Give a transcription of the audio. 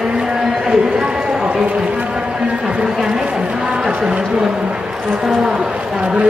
ด้านหน้านะคะเดี๋ยวทุกท่านก็จะออกไปถ่ายภาพด้านหน้าค่ะจะมีการให้สัมภาษณ์กับสื่อมวลชน แล้วก็บริ